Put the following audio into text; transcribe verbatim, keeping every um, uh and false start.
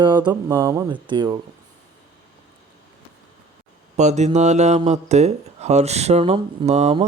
നാമ നിത്യയോഗം. പതിനാലാമത്തെ ഹർഷണം നാമ.